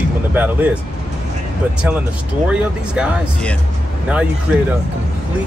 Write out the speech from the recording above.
When the battle is. But telling the story of these guys, now you create a complete.